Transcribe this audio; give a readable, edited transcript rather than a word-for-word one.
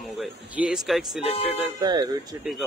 हो गए। ये इसका एक सिलेक्टेड रहता है रोहित शेट्टी का।